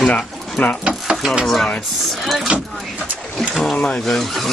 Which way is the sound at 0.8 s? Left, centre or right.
Centre.